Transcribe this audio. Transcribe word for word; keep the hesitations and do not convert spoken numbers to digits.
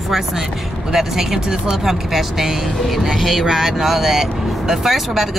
For our son, we're about to take him to this little pumpkin patch thing and the hayride and all that. But first, we're about to go.